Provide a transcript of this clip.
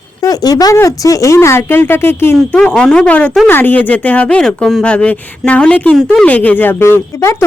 তো এবার হচ্ছে এই নারকেলটাকে কিন্তু অনবরত নাড়িয়ে যেতে হবে এরকমভাবে, না হলে কিন্তু লেগে যাবে। এবার।